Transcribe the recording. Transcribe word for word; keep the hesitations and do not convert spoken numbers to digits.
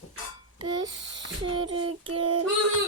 Bir sürü gün.